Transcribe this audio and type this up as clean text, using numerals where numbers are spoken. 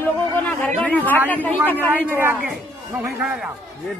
लोगों को ना घर का ना घाट का कहीं तक का नहीं छोड़ा। मैं वहीं खड़ा था।